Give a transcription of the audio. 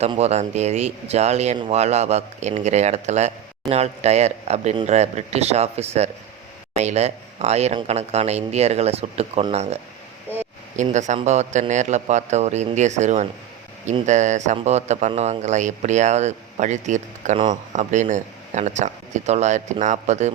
19ஆம் தேதி ஜாலியன் வாலாபாக் என்கிற இடத்துல ரெஜினால்ட் டயர் அப்படின்ற பிரிட்டிஷ் ஆஃபீஸர் தலைமையில் ஆயிரக்கணக்கான இந்தியர்களை சுட்டு கொன்னாங்க. இந்த சம்பவத்தை நேரில் பார்த்த ஒரு இந்திய சிறுவன் இந்த சம்பவத்தை பண்ணவங்களை எப்படியாவது பழி தீர்க்கணும் அப்படின்னு நினச்சான். 1940.